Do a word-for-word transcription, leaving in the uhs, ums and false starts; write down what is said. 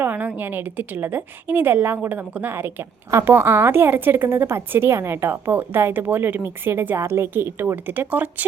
ആണ് ഞാൻ എടുത്തിട്ടുള്ളത്. ഇനി ഇതെല്ലാം കൂടെ നമുക്കൊന്ന് അരയ്ക്കാം. അപ്പോൾ ആദ്യം അരച്ചെടുക്കുന്നത് പച്ചരിയാണ് കേട്ടോ. അപ്പോൾ ഇതാ ഇതുപോലെ ഒരു മിക്സിയുടെ ജാറിലേക്ക് ഇട്ട് കൊടുത്തിട്ട് കുറച്ച്.